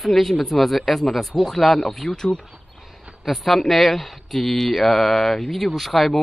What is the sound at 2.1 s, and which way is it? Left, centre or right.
Speech, centre.